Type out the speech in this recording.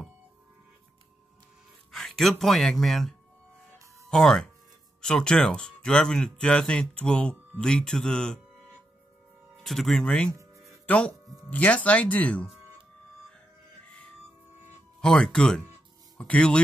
Good point, Eggman. Alright. So Tails, do you think will lead to the green ring? Don't. Yes, I do. Alright, good. Okay, lead.